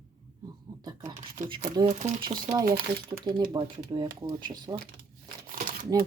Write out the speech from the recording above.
Така штучка. До якого числа, я щось тут і не бачу, до якого числа. Не.